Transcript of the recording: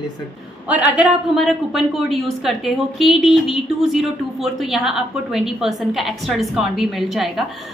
ले सकते। और अगर आप हमारा coupon code use करते हो KDV2024 तो यहाँ आपको 20% का एक्स्ट्रा डिस्काउंट भी मिल जाएगा।